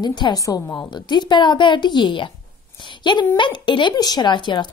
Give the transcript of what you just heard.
Tərsi olmalıdır. Deyir, bərabərdir y-yə. Yəni mən elə bir şərait yaratmalıyam.